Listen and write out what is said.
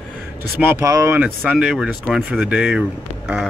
It's a small powwow and it's Sunday. We're just going for the day.